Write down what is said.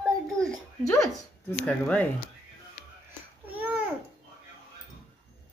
जुस। जुस खाएको भाइ।